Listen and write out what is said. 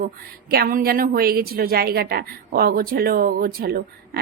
কেমন যেন হয়ে গেছিলো জায়গাটা, অগোছালো অগোছালো।